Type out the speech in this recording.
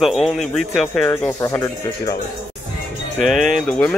The only retail pair go for $150. Dang, the women.